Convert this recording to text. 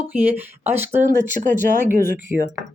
Çok iyi aşkların da çıkacağı gözüküyor.